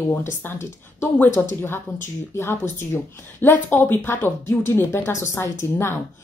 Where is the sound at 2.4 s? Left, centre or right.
Left.